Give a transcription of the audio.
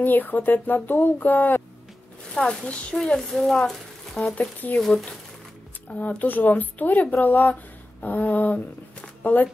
Мне их хватает надолго. Так, еще я взяла такие вот, тоже в Амсторе брала.